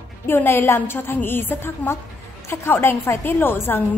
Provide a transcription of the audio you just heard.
Điều này làm cho Thanh Y rất thắc mắc. Thạch Hạo đành phải tiết lộ rằng.